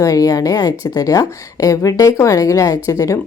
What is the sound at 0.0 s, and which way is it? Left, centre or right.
A woman's voice, left.